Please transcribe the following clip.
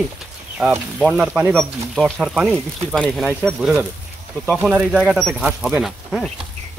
বন্যার পানি বা বর্ষার পানি, বৃষ্টির পানি এখানে এসে ভরে যাবে। তো তখন আর এই জায়গাটাতে ঘাস হবে না। হ্যাঁ।